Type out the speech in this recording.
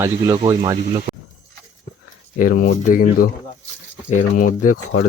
মাছগুলো কই, মাছগুলো এর মধ্যে কিন্তু, এর মধ্যে খড়।